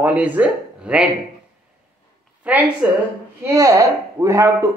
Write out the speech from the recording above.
Ball is red. Friends, here we have to